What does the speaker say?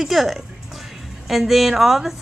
Good. And then all of a